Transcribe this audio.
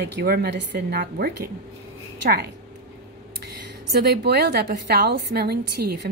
Like your medicine not working. Try. So they boiled up a foul-smelling tea from